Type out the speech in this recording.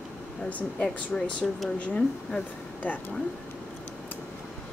That was an X-Racer version of that one.